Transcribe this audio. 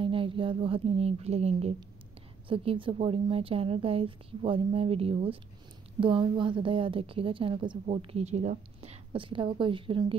Ideas बहुत unique भी लगेंगे। So keep supporting my channel guys, keep watching my videos. दुआ में बहुत ज़्यादा याद रखिएगा, चैनल को सपोर्ट कीजिएगा। उसके अलावा कोशिश करूँगी।